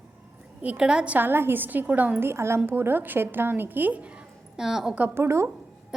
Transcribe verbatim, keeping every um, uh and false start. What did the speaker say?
ఇక్కడ చాలా హిస్టరీ కూడా ఉంది అలంపూర్ క్షేత్రానికి. ఒకప్పుడు.